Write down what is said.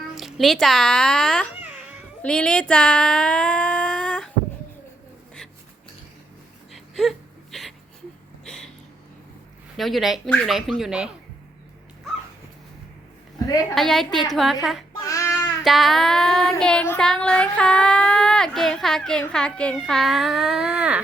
ลีจ๋า ลีลีจ๋า เดี๋ยวอยู่ไหน มันอยู่ไหน มันอยู่ไหน อายายติดหัวค่ะ จ้า เก่งจังเลยค่ะ เก่งค่ะ เก่งค่ะ เก่งค่ะ